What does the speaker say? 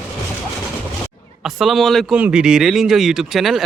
আসসালামু আলাইকুম, BD rail enjoy YouTube channel.